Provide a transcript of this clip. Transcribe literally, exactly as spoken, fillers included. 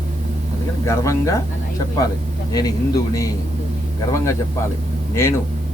అందుకని గర్వంగా చెప్పాలి, నేను హిందువుని. గర్వంగా చెప్పాలి నేను.